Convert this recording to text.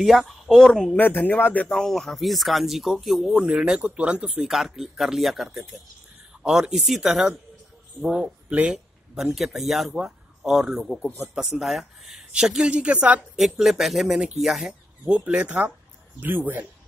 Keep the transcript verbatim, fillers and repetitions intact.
लिया और मैं धन्यवाद देता हूँ हफीज़ खान जी को कि वो निर्णय को तुरंत स्वीकार कर लिया करते थे और इसी तरह वो प्ले बन के तैयार हुआ और लोगों को बहुत पसंद आया। शकील जी के साथ एक प्ले पहले मैंने किया है, वो प्ले था ब्लू व्हेल।